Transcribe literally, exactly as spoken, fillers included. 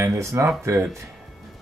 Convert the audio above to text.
And it's not that.